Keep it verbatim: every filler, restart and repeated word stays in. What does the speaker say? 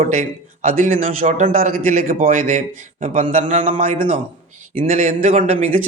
അതിൽ നിന്നും shot on ടാർഗറ്റിലേക്ക് പോയത് പന്ത്രണ്ടെണ്ണമായിരുന്നു. ഇന്നലെ എന്തുകൊണ്ടും മികച്ച.